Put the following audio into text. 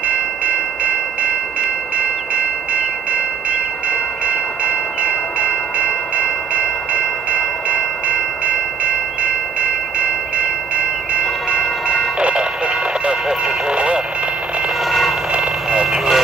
6453 left.